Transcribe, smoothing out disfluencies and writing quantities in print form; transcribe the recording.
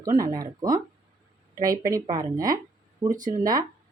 நல்லாயிருக்கும். ட்ரை பண்ணி பாருங்கள். பிடிச்சிருந்தா.